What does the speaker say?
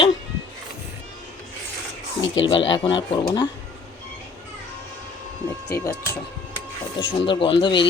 বিকেলবেলা, এখন আর করবো না। দেখতেই পাচ্ছ কত সুন্দর গন্ধ বেরিয়ে।